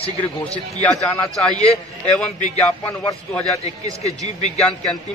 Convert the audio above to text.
शीघ्र घोषित किया जाना चाहिए एवं विज्ञापन वर्ष 2021 के जीव विज्ञान के अंतिम।